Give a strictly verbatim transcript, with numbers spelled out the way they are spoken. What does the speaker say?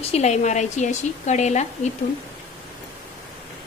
शिलाई मारायची अशी कडेला इथून.